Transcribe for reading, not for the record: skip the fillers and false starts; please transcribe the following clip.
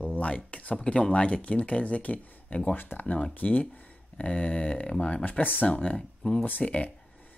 Like. Só porque tem um like aqui não quer dizer que é gostar. Não, aqui é uma expressão, né? Como você é.